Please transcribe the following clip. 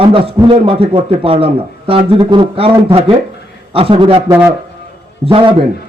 আমরা স্কুলের মাঠে করতে পারলাম না, তার যদি কোনো কারণ থাকে আশা করি আপনারা জানাবেন।